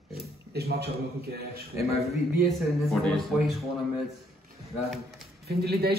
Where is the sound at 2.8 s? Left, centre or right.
Centre.